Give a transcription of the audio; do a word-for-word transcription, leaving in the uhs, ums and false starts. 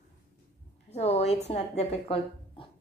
So it's not difficult.